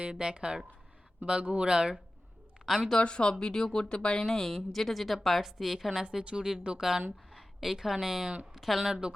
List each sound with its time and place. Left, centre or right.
0.0 s speech: right
2.6 s speech: centre
3.0 s speech: left
3.3 s a woman's voice: centre
8.9 s speech: centre